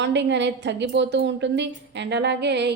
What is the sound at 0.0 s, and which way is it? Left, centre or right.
A woman's voice, right.